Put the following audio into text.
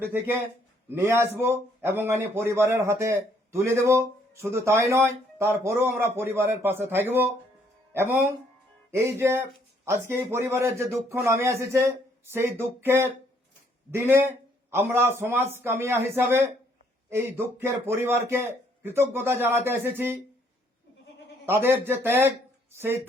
থেকে নিয়ে আসব এবং আনি পরিবারের হাতে তুলে দেব। শুধু তাই নয়, তারপরেও আমরা পরিবারের পাশে থাকব। এবং এই যে আজকে এই পরিবারের যে দুঃখ নামে এসেছে, সেই দুঃখের দিনে আমরা সমাজ কামিয়া হিসাবে এই দুঃখের পরিবারকে কৃতজ্ঞতা জানাতে এসেছি। তাদের যে ত্যাগ, সেই।